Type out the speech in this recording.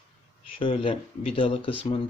Şöyle vidalı kısmını.